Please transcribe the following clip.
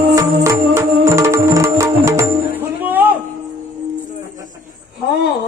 ಹನುಮ. ಹಾ.